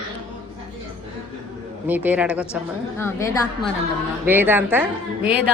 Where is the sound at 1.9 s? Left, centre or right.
Centre.